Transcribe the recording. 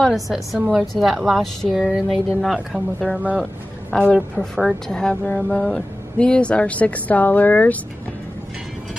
Bought a set similar to that last year and they did not come with a remote. I would have preferred to have the remote. These are $6.